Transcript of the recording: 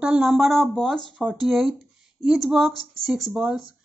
Total number of balls 48, each box 6 balls.